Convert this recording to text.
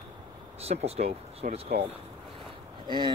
Simple Stove is what it's called. And